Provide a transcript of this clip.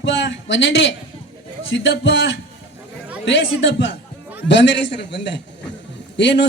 ಬಂದೇನ್ರಿ. ಸಿದ್ದಪ್ಪ, ರೇ ಸಿದ್ದಪ್ಪ. ಬಂದೆ ರೀ ಸರ್, ಬಂದೆ. ಏನು?